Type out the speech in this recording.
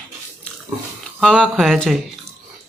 অবাক হয়ে যায়।